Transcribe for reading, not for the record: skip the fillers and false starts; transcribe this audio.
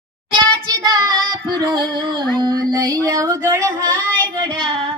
त्याची दापुर लई अवघड हाय गड्या.